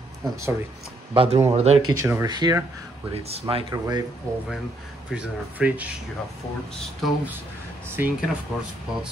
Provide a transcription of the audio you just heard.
Oh, sorry, bathroom over there, kitchen over here with its microwave, oven, freezer and fridge. You have four stoves, sink, and of course pots.